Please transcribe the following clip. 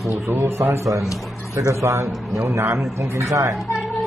腐竹、酸笋，这个酸牛腩、空心菜。